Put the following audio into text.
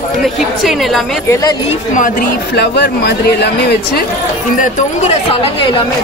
இந்த hip chain எல்லாமே எல்லாம் லீஃப் மாதிரி ஃப்ளவர் மாதிரி எல்லாமே வச்சு இந்த தொங்குற சலங்கை எல்லாமே.